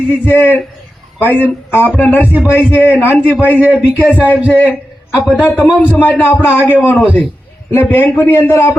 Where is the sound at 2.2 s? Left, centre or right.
Centre.